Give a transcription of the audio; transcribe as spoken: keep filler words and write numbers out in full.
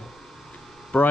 Brian.